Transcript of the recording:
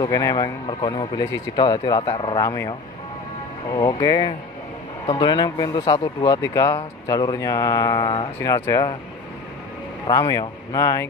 Kene emang mergone mobilnya siji tok, dadi ora tak rame ya. Oke. Tentunya yang pintu 1 2 3 jalurnya Sinarjaya rame ya. Nah,